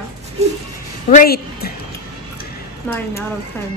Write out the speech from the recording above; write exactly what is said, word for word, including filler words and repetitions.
Rate. nine out of ten.